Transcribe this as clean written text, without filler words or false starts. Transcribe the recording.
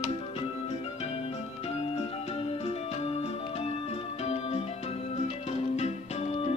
(no speech)